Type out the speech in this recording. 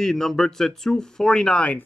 Number to 249.